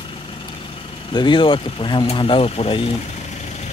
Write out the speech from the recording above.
Debido a que pues hemos andado por ahí.